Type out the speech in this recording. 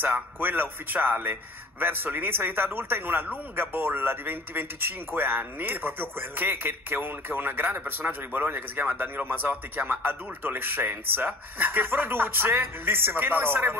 Quella ufficiale verso l'inizio dell'età adulta in una lunga bolla di 20-25 anni. Che è proprio quella. Che un grande personaggio di Bologna che si chiama Danilo Masotti chiama adultolescenza, che produce che parola, noi saremo